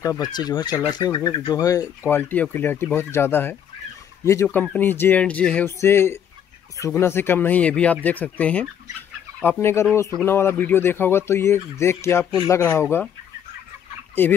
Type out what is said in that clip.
का बच्चे जो है चल रहे थे, उनमें जो है क्वालिटी और क्लियरिटी बहुत ज़्यादा है। ये जो कंपनी J&J है उससे सुगना से कम नहीं है, भी आप देख सकते हैं। आपने अगर वो सुगना वाला वीडियो देखा होगा तो ये देख के आपको लग रहा होगा ये भी।